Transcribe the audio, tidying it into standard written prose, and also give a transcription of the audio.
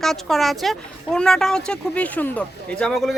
কাজ করা আছে। ওড়নাটা হচ্ছে খুবই সুন্দর। এই জামাগুলো।